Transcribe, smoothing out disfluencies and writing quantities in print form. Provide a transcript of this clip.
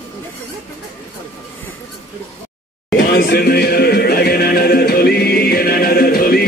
Once in a year, again another Holi, again another Holi.